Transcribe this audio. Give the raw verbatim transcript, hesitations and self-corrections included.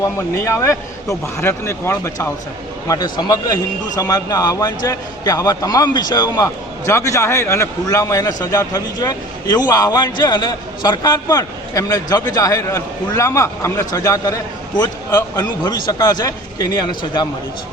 નહીં આવે તો ભારતને કોણ બચાવશે? માટે સમગ્ર હિન્દુ સમાજના આહવાન છે કે આવા તમામ વિષયોમાં જગ જાહેર અને ખુલ્લામાં એને સજા થવી જોઈએ એવું આહવાન છે. અને સરકાર પણ એમને જગ જાહેર અને ખુલ્લામાં અમને સજા કરે તો જ અ, અનુભવી શકાશે કે એની આને સજા મળી છે.